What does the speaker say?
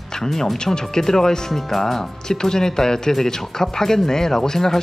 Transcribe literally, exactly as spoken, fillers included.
당이 엄청 적게 들어가 있으니까 키토제닉 다이어트에 되게 적합하겠네 라고 생각할